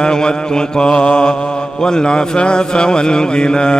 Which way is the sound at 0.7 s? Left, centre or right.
Left.